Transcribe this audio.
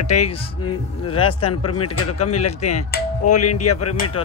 Rajasthan permit के तो कम ही लगते हैं, all India permit.